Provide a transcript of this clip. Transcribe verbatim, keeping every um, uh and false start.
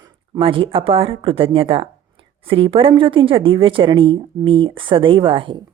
माझी अपार कृतज्ञता. श्री परमज्योतींच्या दिव्यचरणी मी सदैव आहे.